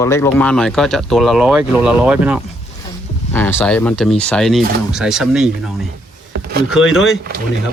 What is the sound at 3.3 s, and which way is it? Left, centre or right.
Speech, centre.